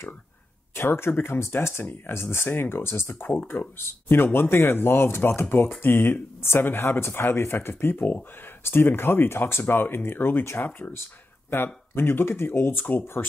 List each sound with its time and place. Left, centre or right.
0.7 s speech: left
3.3 s speech: left
7.9 s speech: left
8.6 s speech: left